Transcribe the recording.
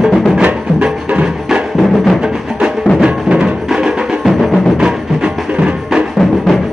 (no speech)